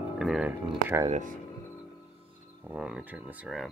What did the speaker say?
Anyway, let me try this. Hold on, let me turn this around.